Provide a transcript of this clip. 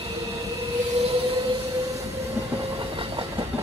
(no speech)